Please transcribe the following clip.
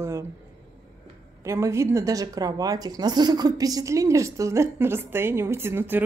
Прямо видно даже кровать их. У нас такое впечатление, что, знаете, на расстоянии вытянутой руки.